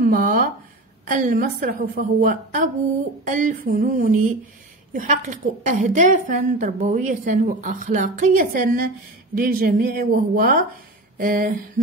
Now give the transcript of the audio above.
أما المسرح فهو أبو الفنون، يحقق أهدافا تربوية وأخلاقية للجميع، وهو.